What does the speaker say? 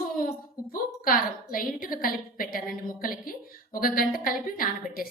ఉప్పు కారం లైట్గా కలిపి పెట్టానండి ముక్కలకి. ఒక గంట కలిపి నానబెట్టేసి.